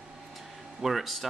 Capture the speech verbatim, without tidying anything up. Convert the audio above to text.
Where it starts.